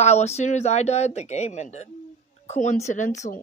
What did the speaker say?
Wow, as soon as I died, the game ended. Coincidental.